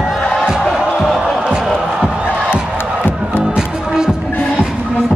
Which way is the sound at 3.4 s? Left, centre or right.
Centre.